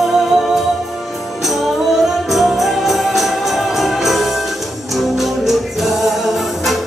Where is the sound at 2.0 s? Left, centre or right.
Centre.